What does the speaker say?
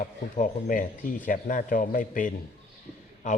คุณพ่อคุณแม่ที่แคปหน้าจอไม่เป็น เอา